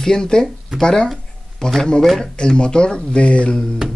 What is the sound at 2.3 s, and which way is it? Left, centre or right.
Speech, left.